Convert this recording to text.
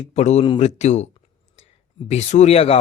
पडून मृत्यू. भिसूर या गावात.